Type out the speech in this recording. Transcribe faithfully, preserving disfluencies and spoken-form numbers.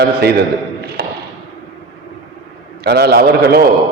செய்தது. ஆனால் அவர்களோ